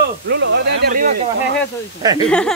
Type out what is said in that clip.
Lulo, orden de arriba que bajé eso, dice.